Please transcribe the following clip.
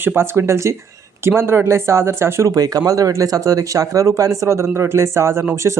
5 क्विंटलची. किमान दर भेटले 6400 रुपये, कमाल दर भेटले 7111 रुपये आणि सर्व दर भेटले 6900.